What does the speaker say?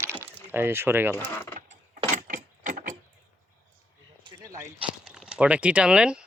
এই সরে গেল। ওটা কি টানলেন?